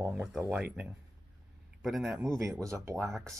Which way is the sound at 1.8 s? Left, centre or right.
Centre.